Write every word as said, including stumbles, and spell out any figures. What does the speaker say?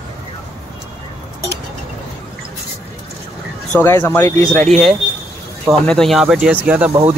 So guys हमारी dish ready है। तो हमने तो यहाँ पे टेस्ट किया था, बहुत।